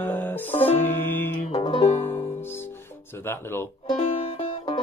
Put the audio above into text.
Mercy was. So that little.